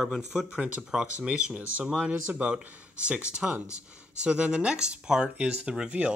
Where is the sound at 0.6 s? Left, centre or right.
Centre.